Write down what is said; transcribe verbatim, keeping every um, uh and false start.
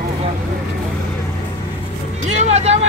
Нива, давай!